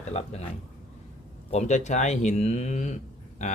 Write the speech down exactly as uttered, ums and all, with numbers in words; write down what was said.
จะรับยังไง ผมจะใช้หิน